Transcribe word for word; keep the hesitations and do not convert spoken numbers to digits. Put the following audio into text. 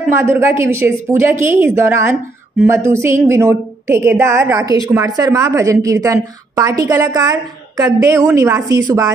मां दुर्गा की विशेष पूजा की। इस दौरान मतू सिंह, विनोद ठेकेदार, राकेश कुमार शर्मा, भजन कीर्तन पार्टी कलाकार कगदेव निवासी सुभाष।